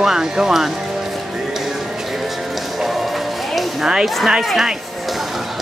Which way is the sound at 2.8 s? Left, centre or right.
Centre.